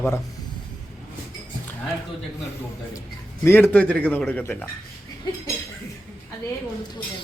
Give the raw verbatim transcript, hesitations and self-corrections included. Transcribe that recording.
പറ. ഞാൻ എടുത്തു വെച്ചേക്കുന്ന എടുത്ത് കൊടുത്തേക്കും. നീ എടുത്തു വെച്ചിരിക്കുന്ന കൊടുക്കത്തില്ല. അതേ കൊടുക്കൂ.